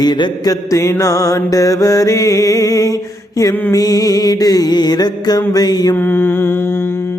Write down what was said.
இரக்கத்தின் ஆண்டவரே, எம்மீது இரக்கம் வையும்.